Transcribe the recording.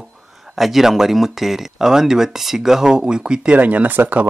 agira ngo arimutere. Abandi bati: "Sigaho, wikwiteranya na Sakabaka."